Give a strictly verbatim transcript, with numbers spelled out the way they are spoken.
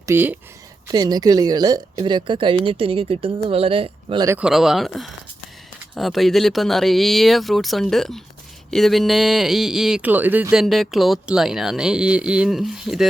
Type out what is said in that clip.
P പിന്നെ കിളികൾ, ഇവരൊക്കെ കഴിഞ്ഞിട്ട് എനിക്ക് കിട്ടുന്നത് വളരെ വളരെ കുറവാണ്. അപ്പോൾ ഇതിലിപ്പം നിറയെ ഫ്രൂട്ട്സ് ഉണ്ട്. ഇത് പിന്നെ ഈ ഈ ക്ലോ ഇത് ഇതെന്റെ ക്ലോത്ത് ലൈനാണ്. ഈ ഈ ഇത്.